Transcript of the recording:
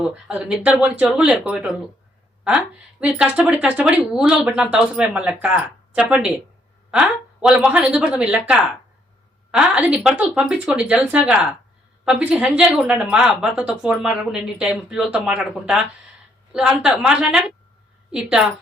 అది నిద్రపోనిచ్చే వాళ్ళు కూడా లేరు కోవేటోళ్ళు. మీరు కష్టపడి కష్టపడి ఊళ్ళో పెట్టినంత అవసరమే మన లెక్క చెప్పండి. వాళ్ళ మొహాన్ని ఎందుకు పెడతాం మీ లెక్క? అది నీ భర్తలు పంపించుకోండి, జల్సాగా పంపించుకుని ఎంజాయ్గా ఉండండి అమ్మా. భర్తతో ఫోన్ మాట్లాడుకుంటే ఎన్ని టైం పిల్లలతో మాట్లాడుకుంటా అంత మాట్లాడినాక ఇట్టా.